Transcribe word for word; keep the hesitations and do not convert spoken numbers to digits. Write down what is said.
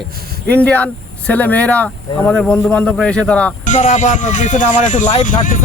Indian ছেলে মেয়েরা, আমাদের বন্ধু বান্ধবরা এসে তারা আপনারা আবার পিছনে আমার একটু লাইভ ঘাটতে।